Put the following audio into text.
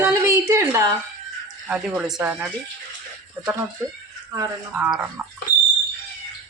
നല്ല വെയിറ്റ് ഉണ്ടോ? അടിപൊളി സാധനം. അടി എത്ര എടുത്ത്? ആറെണ്ണം. ആറെണ്ണം.